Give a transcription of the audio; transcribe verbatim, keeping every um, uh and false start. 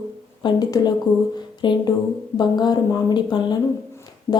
పండితులకు రెండు బంగారు మామిడి పండ్లను.